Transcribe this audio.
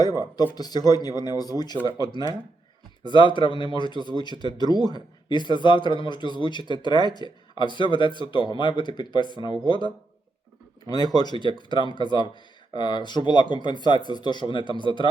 Тобто сьогодні вони озвучили одне, завтра вони можуть озвучити друге, післязавтра вони можуть озвучити третє, а все ведеться до того. Має бути підписана угода. Вони хочуть, як Трамп казав, щоб була компенсація за те, що вони там затратили.